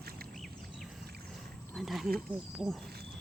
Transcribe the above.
Madaming upo.